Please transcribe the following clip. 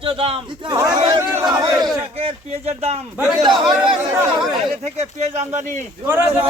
দাম, কৃষকের পেঁয়াজের দাম, বাইরে থেকে পেঁয়াজ আমদানি।